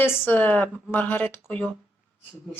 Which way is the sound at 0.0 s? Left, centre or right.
Left.